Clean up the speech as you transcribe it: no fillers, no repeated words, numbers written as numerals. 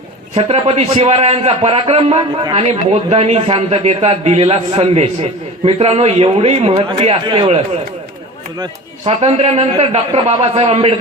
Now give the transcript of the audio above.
छत्रपती शिवरायांचा पराक्रम आणि बौद्धांनी शांततेचा दिलेला संदेश. मित्रांनो, एवढी महत्ती असल्यावेळेस स्वातंत्र्यानंतर डॉक्टर बाबासाहेब आंबेडकर.